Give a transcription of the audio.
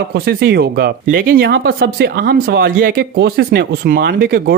कोसिस ही होगा। लेकिन यहाँ पर सबसे अहम सवाल यह है कि कोसिस ने उस्मान बे के।